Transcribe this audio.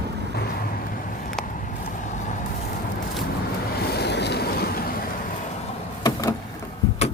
(no speech)